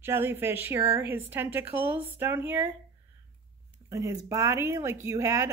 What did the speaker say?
Jellyfish. Here are his tentacles down here and his body like you had.